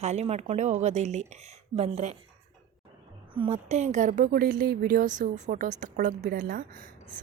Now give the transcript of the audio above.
ಖಾಲಿ ಮಾಡಿಕೊಂಡೇ ಹೋಗೋದು ಇಲ್ಲಿ ಬಂದರೆ. ಮತ್ತು ಗರ್ಭಗುಡಿಲಿ ವಿಡಿಯೋಸು, ಫೋಟೋಸ್ ತಕ್ಕೊಳ್ಳೋಕೆ ಬಿಡಲ್ಲ.